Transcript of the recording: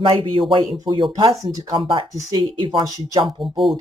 Maybe you're waiting for your person to come back to see if I should jump on board.